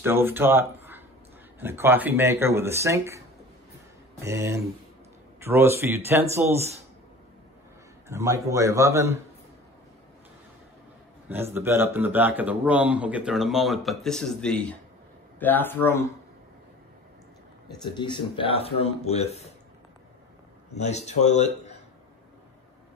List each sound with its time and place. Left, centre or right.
0.0 s speech: centre
8.1 s speech: centre
11.2 s speech: centre
17.8 s speech: centre
20.7 s speech: left